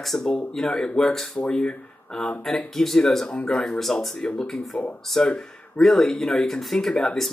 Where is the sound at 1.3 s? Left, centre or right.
Left.